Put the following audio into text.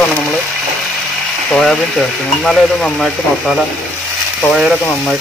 നമ്മൾ സോയാബീൻ ചേർക്കുന്നത്. എന്നാലേ ഇത് നന്നായിട്ട് മസാല സോയയിലൊക്കെ നന്നായിട്ട്.